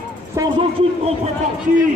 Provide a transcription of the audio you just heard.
Sans aucune contrepartie.